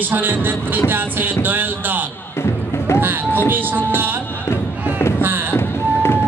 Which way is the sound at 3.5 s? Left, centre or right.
Right.